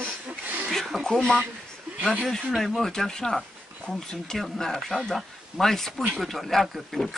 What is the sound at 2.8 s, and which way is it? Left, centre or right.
Speech, centre.